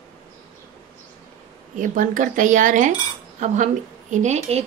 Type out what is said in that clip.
ये बनकर तैयार है। अब हम इन्हें एक